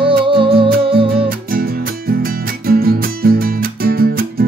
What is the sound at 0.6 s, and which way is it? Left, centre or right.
Music, right.